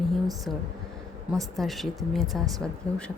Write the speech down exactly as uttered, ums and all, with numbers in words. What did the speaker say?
ही उसळ मस्त अशी तुम्ही याचा आस्वाद घेऊ शकता.